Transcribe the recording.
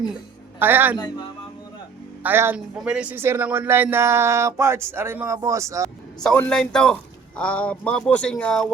Ayan. Ayan, bumili si sir ng online na parts. Aray mga boss. Sa online to. Mga bossing,